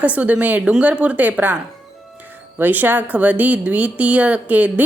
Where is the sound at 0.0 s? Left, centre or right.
Centre.